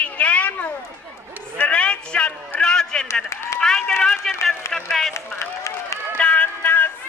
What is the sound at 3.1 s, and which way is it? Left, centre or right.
Speech, left.